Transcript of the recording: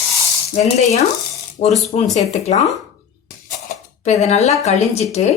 வெந்தயம் 1 ஸ்பூன் சேர்த்துக்கலாம். இப்போ இதை நல்லா கழிஞ்சிட்டு